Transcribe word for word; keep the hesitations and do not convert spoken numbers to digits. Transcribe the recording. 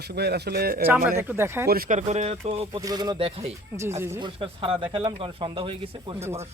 দর্শক ভাই আসলে আহ, মানে চামড়াটা একটু দেখায়। পরিষ্কার করে তো প্রতিবেদনও দেখাই। আজকে জি, জি, জি। পরিষ্কার ছাড়া দেখালাম, কারণ সন্ধ্যা হয়ে গেছে, পরিষ্কার করার।